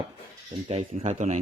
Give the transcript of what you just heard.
สนใจสินค้าตัวไหน